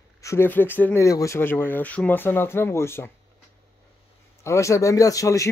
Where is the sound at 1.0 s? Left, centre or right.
Left.